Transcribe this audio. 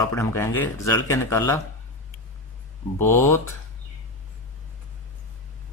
हम कहेंगे रिजल्ट क्या निकाला, बोथ।